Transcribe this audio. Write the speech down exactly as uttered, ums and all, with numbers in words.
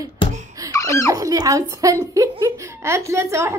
ربح لي عاوتاني. ها ثلاثة واحد.